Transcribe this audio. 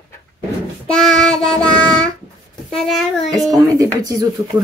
Est-ce qu'on met des petits autocollants?